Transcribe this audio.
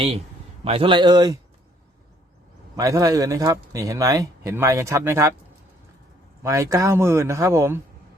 นี่ไมล์เท่าไหร่เอ่ย ไมล์เท่าไหร่เอ่ยนะครับ นี่เห็นไหม เห็นไมล์กันชัดไหมครับ ไมล์90,000นะครับผม